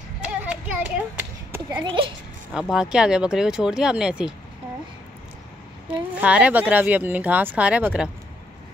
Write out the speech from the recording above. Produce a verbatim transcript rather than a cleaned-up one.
अब भाग के आ गए, बकरे को छोड़ दिया आपने ऐसी। खा रहा है बकरा भी अपनी घास खा रहा है बकरा।